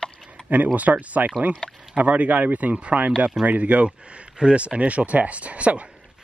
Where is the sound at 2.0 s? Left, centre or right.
Right.